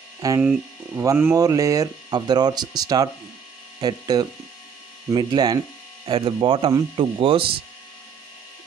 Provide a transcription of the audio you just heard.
And one more layer of the rods start at midland at the bottom to goes.